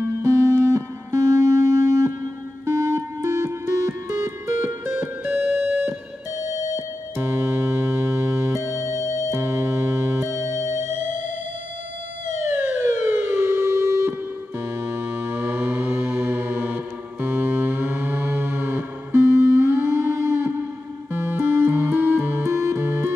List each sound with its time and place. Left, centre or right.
0.0 s music: right
7.2 s music: right
12.7 s siren: right
14.6 s music: right